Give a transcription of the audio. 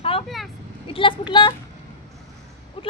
हो, इथलाच कुठलं? कुठला?